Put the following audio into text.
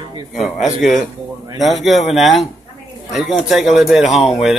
Oh, that's good. That's good for now. He's going to take a little bit home with